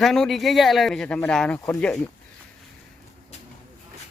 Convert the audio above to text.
ทางนู้นอีกเยอะแยะเลย ไม่ใช่ธรรมดานะ คนเยอะอยู่